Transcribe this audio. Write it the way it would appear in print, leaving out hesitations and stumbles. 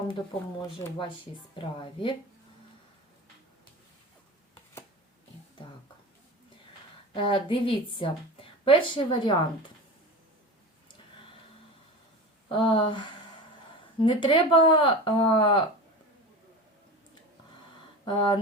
Допоможе у вашій справі. І так. Дивіться, перший варіант. Не треба.